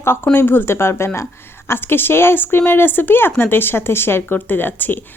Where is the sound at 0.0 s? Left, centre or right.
Left.